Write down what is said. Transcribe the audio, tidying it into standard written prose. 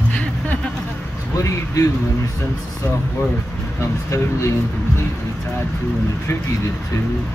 So what do you do when your sense of self-worth becomes totally and completely tied to and attributed to